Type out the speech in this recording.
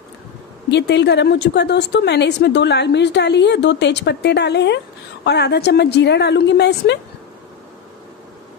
ये तेल गर्म हो चुका है दोस्तों। मैंने इसमें 2 लाल मिर्च डाली है, 2 तेज पत्ते डाले हैं और आधा चम्मच जीरा डालूंगी मैं इसमें।